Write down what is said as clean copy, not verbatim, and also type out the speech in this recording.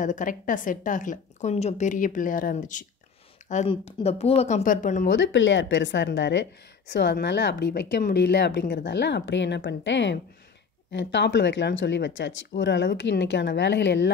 அது கரெக்டாக செட் ஆகலை, கொஞ்சம் பெரிய பிள்ளையாராக இருந்துச்சு. அது இந்த பூவை கம்பேர் பண்ணும்போது பிள்ளையார் பெருசாக இருந்தார். ஸோ அதனால் அப்படி வைக்க முடியல அப்படிங்கிறதால அப்படியே என்ன பண்ணிட்டேன், டாப்பில் வைக்கலான்னு சொல்லி வச்சாச்சு. ஓரளவுக்கு இன்றைக்கான வேலைகள் எல்லாம்.